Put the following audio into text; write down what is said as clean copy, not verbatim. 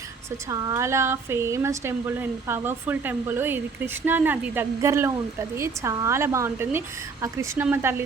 So చాలా famous temple and powerful temple. ఇది కృష్ణా నది దగ్గరలో ఉంటుంది. చాలా బాగుంటుంది. ఆ కృష్ణమ్మ తల్లి.